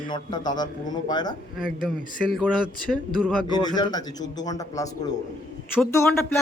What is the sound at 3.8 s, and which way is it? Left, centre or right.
A man's voice, centre.